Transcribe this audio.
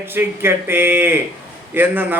രക്ഷിക്കട്ടെ എന്ന്.